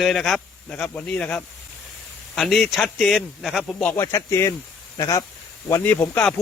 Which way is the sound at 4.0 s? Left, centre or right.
Left.